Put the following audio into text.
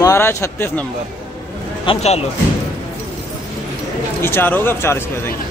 हमारा है 36 नंबर, हम 4 लोग, ये 4 हो गए, अब 4 इसको देंगे।